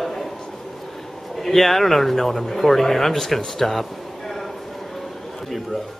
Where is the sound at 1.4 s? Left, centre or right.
Centre.